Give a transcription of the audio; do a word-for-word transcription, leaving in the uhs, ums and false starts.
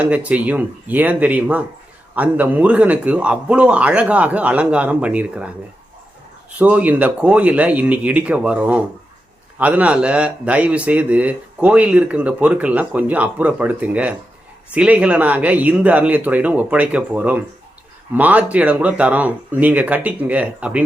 செய்யும். ஏன் தெரியுமா? அந்த முருகனுக்கு அவ்வளோ அழகாக அலங்காரம் பண்ணியிருக்கிறாங்க. ஸோ இந்த கோயிலை இன்னைக்கு இடிக்க வரோம். அதனால் தயவு செய்து கோயில் இருக்கின்ற பொருட்கள்லாம் கொஞ்சம் அப்புறப்படுத்துங்க. சிலைகளை நாங்கள் இந்து அறநிலையத்துறையிடம் ஒப்படைக்க போகிறோம். மாற்று இடம் கூட தரோம், நீங்கள் கட்டிக்குங்க அப்படின்னு.